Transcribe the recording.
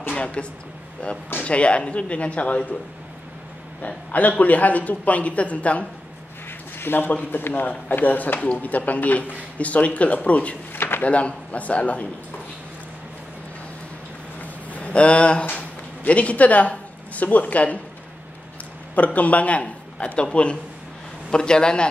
Punya kepercayaan itu dengan cara itu. Dan ala kulli hal, itu poin kita tentang kenapa kita kena ada satu kita panggil historical approach dalam masalah ini. Jadi kita dah sebutkan perkembangan ataupun perjalanan.